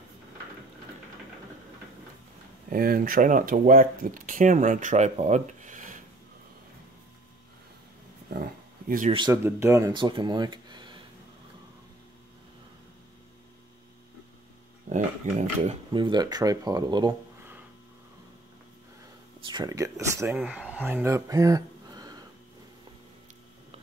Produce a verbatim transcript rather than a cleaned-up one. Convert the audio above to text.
And try not to whack the camera tripod. Oh, easier said than done, it's looking like. Yeah, you're gonna have to move that tripod a little. Let's try to get this thing lined up here.